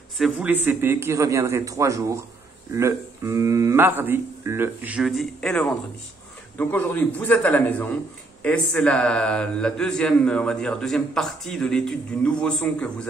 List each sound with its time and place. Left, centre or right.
0.2 s a man's voice: centre